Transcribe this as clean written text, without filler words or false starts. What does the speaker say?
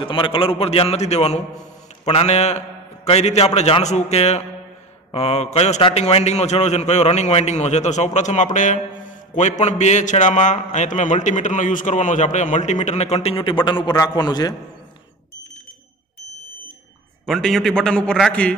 તમારે કલર ઉપર ધ્યાન નથી દેવાનું, પણ આને કઈ રીતે આપણે જાણશું કે કયો સ્ટાર્ટિંગ વાઇન્ડિંગનો છેડો છે અને કયો રનિંગ વાઇન્ડિંગનો છે? તો સૌપ્રથમ આપણે કોઈ પણ બે છેડામાં અહીંયા તમે મલ્ટીમીટરનો યુઝ કરવાનો છે. આપણે મલ્ટીમીટરને કન્ટિન્યુટી બટન ઉપર રાખવાનું છે. કન્ટિન્યુટી બટન ઉપર રાખી.